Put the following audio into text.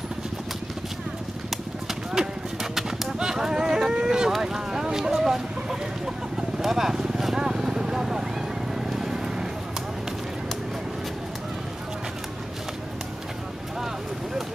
Berapa?